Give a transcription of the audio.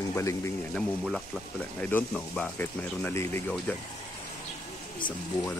Balingbing niya, namumulaklak pala. I don't know bakit mayroon naliligaw dyan. Isang buwan.